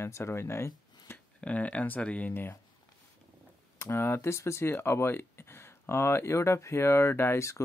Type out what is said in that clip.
Answer होइन है, answer यही नै हो। त्यसपछि अब एउटा फेयर डाइसको।